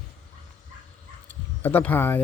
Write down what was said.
รัฐภา